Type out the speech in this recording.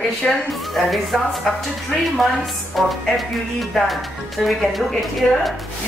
Patient's results after 3 months of FUE done. So we can look at here.